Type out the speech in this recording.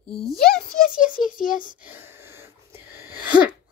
Yes, yes, yes, yes, yes.